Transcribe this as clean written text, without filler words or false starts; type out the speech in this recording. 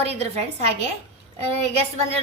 ಇದ್ರು ಫ್ರೆಂಡ್ಸ್. ಹಾಗೆ ಗೆಸ್ಟ್ ಬಂದರೆ.